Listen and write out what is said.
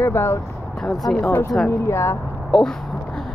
About Happens to me all the time. Media. Oh.